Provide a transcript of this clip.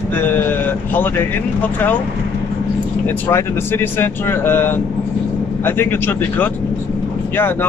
The Holiday Inn hotel. It's right in the city center and I think it should be good. Yeah, now.